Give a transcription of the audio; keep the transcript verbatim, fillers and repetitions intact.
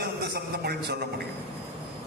வந்து சிறந்த மொழின்னு சொல்ல முடியும்.